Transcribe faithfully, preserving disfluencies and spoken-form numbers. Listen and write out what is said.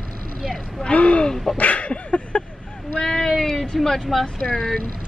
Yes. Way, way too much mustard.